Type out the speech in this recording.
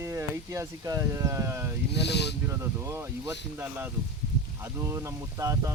ಐತಿಹಾಸಿಕ ಹಿನ್ನೆಲೆ ಹೊಂದಿರೋದದು, ಇವತ್ತಿಂದ ಅಲ್ಲ ಅದು. ಅದು ನಮ್ಮ ಮುತ್ತಾತ.